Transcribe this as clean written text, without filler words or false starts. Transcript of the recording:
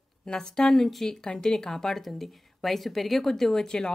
నష్టాన్నించి కంటిని కాపాడుతుంది. వయసు పెరిగే కొద్దీ వచ్చే.